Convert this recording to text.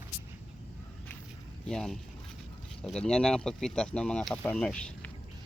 Yan. So ganyan lang ang pagpitas ng mga ka-farmers.